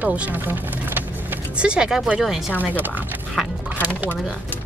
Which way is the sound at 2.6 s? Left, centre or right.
Right.